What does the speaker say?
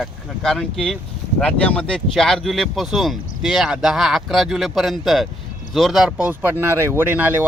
कारण की राज्यामध्ये 4 जुलैपासून ते 10-11 जुलैपर्यंत जोरदार पाऊस पडणार आहे. वडे नाले.